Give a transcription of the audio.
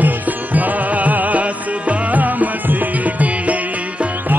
सुबह सुबह मसीह की।